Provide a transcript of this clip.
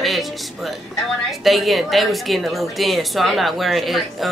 Edges, but they was getting a little thin, so I'm not wearing it.